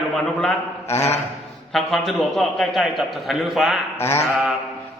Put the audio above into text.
โรงพยาบาลนพรัตน์ อ่าฮะ ทางความสะดวกก็ใกล้ๆกับสถานีรถไฟฟ้า อ่าฮะ จาก